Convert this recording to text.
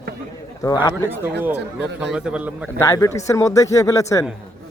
তো আপনি তবুও লোভ সামলাতে পারলাম না। ডায়াবেটিক্সের মধ্যে খেয়ে ফেলেছেন।